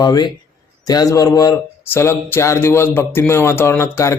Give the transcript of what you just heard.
व्हावे. त्याचबरोबर सलग 4 दिवस भक्तिमय वातावरणात.